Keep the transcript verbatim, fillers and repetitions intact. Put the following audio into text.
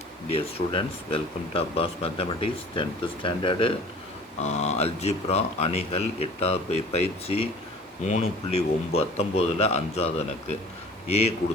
Dear students, welcome to Abbas Mathematics, tenth standard, algebra அணிகள் எட்டாவது ப- பயிற்சி மூணு புள்ளி ஒம்பது பத்தொம்போதில் அஞ்சாவது கணக்கு. ஏ.